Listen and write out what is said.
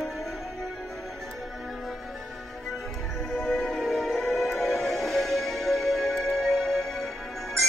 (no speech)